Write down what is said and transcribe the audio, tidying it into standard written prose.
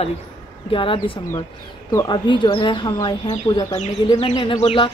तारीख 11 दिसंबर। तो अभी जो है हम आए हैं पूजा करने के लिए। मैंने इन्हें बोला।